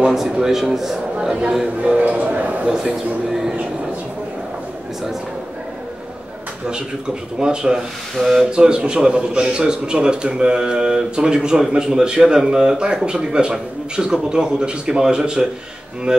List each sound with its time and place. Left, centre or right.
0.0 s a man's voice: centre
1.8 s speech: right
2.8 s a man's voice: centre
7.3 s a man's voice: centre
8.2 s speech: centre
8.5 s a man's voice: centre